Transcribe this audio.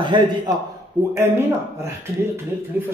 هادئة وامنه راه قليل قليل قليل.